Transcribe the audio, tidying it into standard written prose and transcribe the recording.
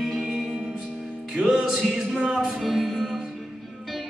'Cause he's not free.